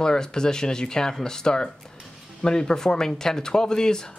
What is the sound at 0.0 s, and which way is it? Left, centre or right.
Speech, centre.